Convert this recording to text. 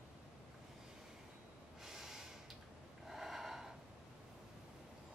(no speech)